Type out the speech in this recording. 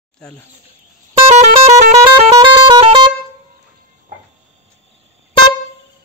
ଚାଲ।